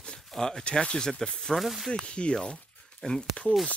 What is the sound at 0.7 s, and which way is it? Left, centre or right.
Speech, left.